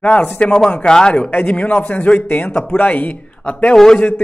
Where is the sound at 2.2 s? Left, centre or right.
Left.